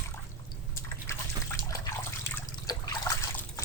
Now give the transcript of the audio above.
(no speech)